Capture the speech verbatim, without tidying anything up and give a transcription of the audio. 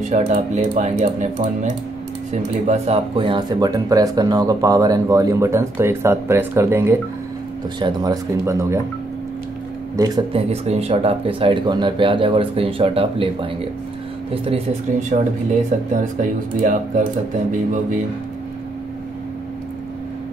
Screenshot आप ले पाएंगे अपने फ़ोन में। सिंपली बस आपको यहाँ से बटन प्रेस करना होगा, power and volume button, तो एक साथ प्रेस कर देंगे तो शायद हमारा स्क्रीन बंद हो गया। देख सकते हैं कि स्क्रीनशॉट आपके साइड कॉर्नर पे आ जाएगा और स्क्रीनशॉट आप ले पाएंगे। तो इस तरह से स्क्रीनशॉट भी ले सकते हैं और इसका यूज़ भी आप कर सकते हैं। Vivo V.